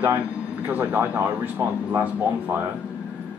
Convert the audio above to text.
Because I died now, I respawned the last bonfire.